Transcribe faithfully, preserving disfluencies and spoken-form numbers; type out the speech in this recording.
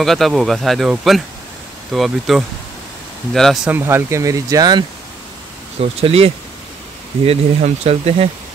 होगा तब होगा शायद ओपन। तो अभी तो ज़रा संभाल के मेरी जान। तो चलिए धीरे धीरे हम चलते हैं।